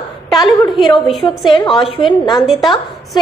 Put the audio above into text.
Tollywood hero Vishwak Sen, Ashwin, Nanditha.